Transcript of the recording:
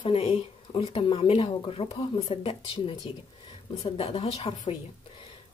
فأنا إيه قلت اما اعملها واجربها، ما صدقتش النتيجة، ما صدقتهاش حرفيا.